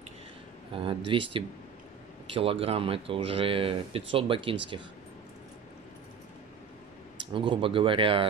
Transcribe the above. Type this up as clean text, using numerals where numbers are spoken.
200 килограмм — это уже 500 бакинских. Ну, грубо говоря,